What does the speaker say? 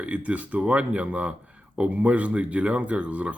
І тестування на обмежених ділянках з.